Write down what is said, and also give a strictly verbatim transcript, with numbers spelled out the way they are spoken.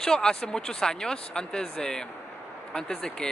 Hecho, hace muchos años, antes de, antes de que